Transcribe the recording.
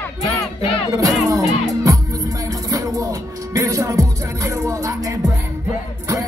Back, back, 매일처럼 부자는 괴로워. I am black, black, black.